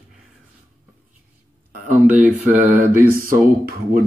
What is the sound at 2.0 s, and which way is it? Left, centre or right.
Speech, centre.